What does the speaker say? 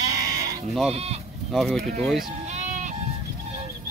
982.